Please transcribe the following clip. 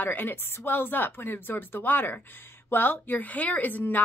And it swells up when it absorbs the water. Well, your hair is not